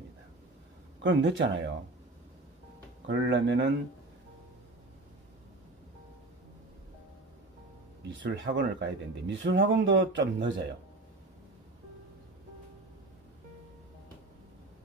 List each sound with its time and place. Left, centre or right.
1.0 s speech: right
3.1 s speech: right
8.0 s speech: right